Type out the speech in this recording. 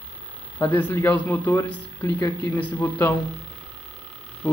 Para desligar os motores, clica aqui nesse botão.